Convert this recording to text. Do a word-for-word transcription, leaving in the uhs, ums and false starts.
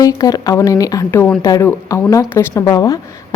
శ్రీకర్ అవనిని అంటూ ఉంటాడు. అవునా కృష్ణబావ?